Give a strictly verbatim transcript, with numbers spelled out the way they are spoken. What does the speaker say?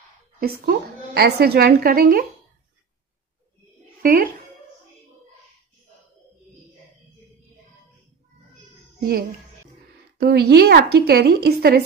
इसको ऐसे ज्वाइन करेंगे, फिर ये, तो ये आपकी कैरी इस तरह।